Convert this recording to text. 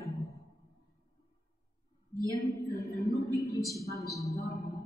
Diem, el nucli principal és Andorra.